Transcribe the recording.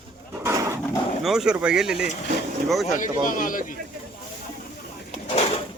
900 रुपये गेलेले. ही बघू शकता पावती.